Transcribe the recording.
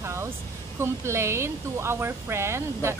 House complain to our friend that